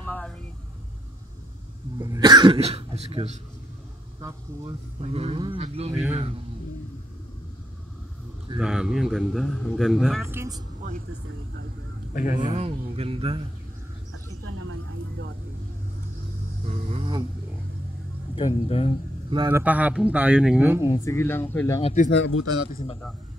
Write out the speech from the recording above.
Mga red. Excuse. Tapos, ayun, aglomina. Dami, ang ganda. Ang ganda. Perkins po ito, sir. Ito ay Perkins. Ayan. Wow, ang ganda. At ito naman ay Dote. Ganda. Napahapon tayo ning no? Oo, sige lang, okay lang. At least naabutan natin si Madam.